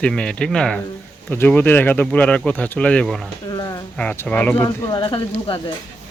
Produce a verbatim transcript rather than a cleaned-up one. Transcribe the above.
মেয়ে, ঠিক না? তো যুবতী দেখা তো বুড়ারা কোথাও চলে যাবো না। না। আচ্ছা, ভালো বুদ্ধি। জোয়ান পোলারা খালি ধোকা দেয়।